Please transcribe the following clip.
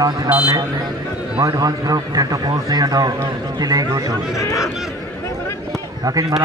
Nale Mayurbhanj group Tento Posi and Tilei Gutu. Akin.